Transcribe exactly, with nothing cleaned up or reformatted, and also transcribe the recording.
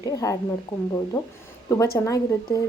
Add ಮಾಡ್ಕೊಬೋದು. ತುಂಬ ಚೆನ್ನಾಗಿರುತ್ತೆ.